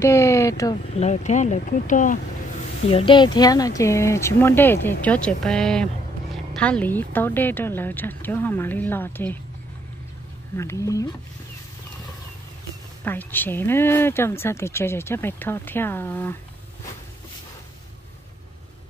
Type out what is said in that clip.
Đê cho lời thế lời cứ to giờ đê thế nó chỉ muốn đê thì cho chị phải thá lý tao đê cho lời cho họ mà đi lò chị mà đi bài chế nữa trong sao thì chế cho bài thọ theo.